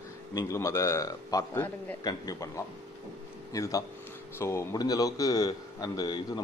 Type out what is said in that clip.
நீங்களும் அதை பார்த்து கண்டினியூ பண்ணலாம். இதுதான். ஸோ முடிஞ்ச அளவுக்கு அந்த இது.